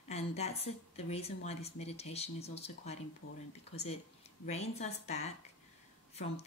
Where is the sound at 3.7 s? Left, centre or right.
Centre.